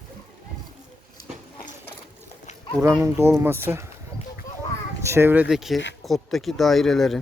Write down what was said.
Buranın dolması çevredeki kottaki dairelerin.